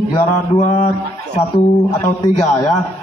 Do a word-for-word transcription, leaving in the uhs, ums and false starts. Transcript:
Juara dua, satu atau tiga ya.